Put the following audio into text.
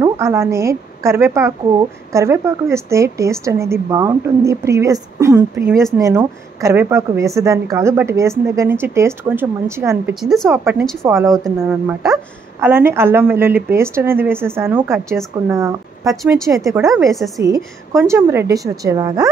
అలానే కరివేపాకు వేస్తే టేస్ట్ అనేది బాగుంటుంది. ప్రీవియస్ నేను కరివేపాకు వేసేదాన్ని కాదు, బట్ వేసిన దగ్గర నుంచి టేస్ట్ కొంచెం మంచిగా అనిపించింది. సో అప్పటి నుంచి ఫాలో అవుతున్నాను అనమాట. అలానే అల్లం వెల్లుల్లి పేస్ట్ అనేది వేసేసాను. కట్ చేసుకున్న పచ్చిమిర్చి అయితే కూడా వేసేసి కొంచెం రెడ్డిష్ వచ్చేలాగా.